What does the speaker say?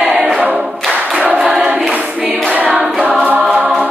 You're gonna miss me when I'm gone.